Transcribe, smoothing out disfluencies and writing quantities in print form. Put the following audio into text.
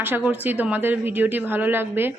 আশা করছি তোমাদের ভিডিওটি ভালো লাগবে।